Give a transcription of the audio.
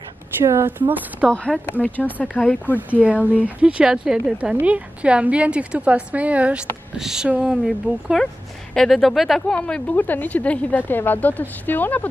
Që të mos ftohet, meqenëse ka ikur dielli. Hiqi atletet tani. Ky ambienti këtu pas meje është shumë i bukur. Edhe do bëhet akoma më i bukur tani që do hidhet Eva. Do të shty unë apo?